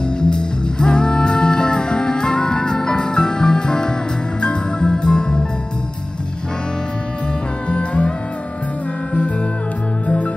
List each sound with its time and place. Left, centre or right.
0.2 s music: left
7.7 s music: left
10.0 s music: left